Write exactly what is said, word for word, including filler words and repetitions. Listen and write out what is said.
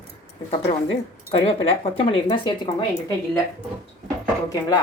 அதுக்கப்புறம் வந்து கருவேப்பிலை, கொத்தமல்லி இருந்தால் சேர்த்துக்கோங்க, என்கிட்ட இல்லை. ஓகேங்களா?